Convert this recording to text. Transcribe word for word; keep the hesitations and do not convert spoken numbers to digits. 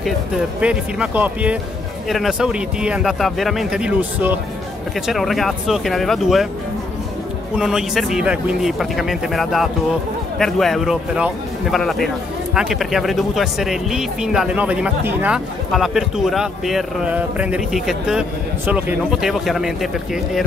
Ticket per i firmacopie erano esauriti, è andata veramente di lusso perché c'era un ragazzo che ne aveva due, uno non gli serviva e quindi praticamente me l'ha dato per due euro, però ne vale la pena, anche perché avrei dovuto essere lì fin dalle nove di mattina all'apertura per prendere i ticket, solo che non potevo chiaramente perché ero